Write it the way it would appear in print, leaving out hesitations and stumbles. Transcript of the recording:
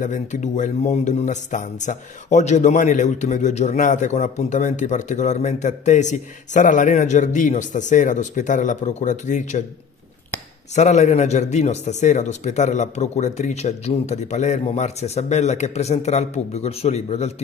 2022, Il mondo in una stanza. Oggi e domani le ultime due giornate con appuntamenti particolarmente attesi. Sarà l'Arena Giardino stasera ad ospitare la procuratrice Sarà l'Arena Giardino stasera ad ospitare la procuratrice aggiunta di Palermo, Marzia Sabella, che presenterà al pubblico il suo libro dal titolo